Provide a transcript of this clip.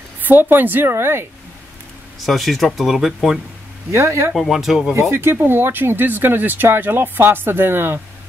4.08. So she's dropped a little bit, 0.12 of a volt. If you keep on watching, this is going to discharge a lot faster than a